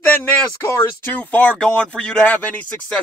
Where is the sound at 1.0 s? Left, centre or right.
Centre.